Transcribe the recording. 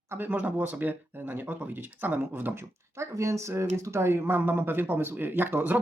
Aby można było sobie na nie odpowiedzieć samemu w domciu. Tak, więc tutaj mam pewien pomysł, jak to zrobić.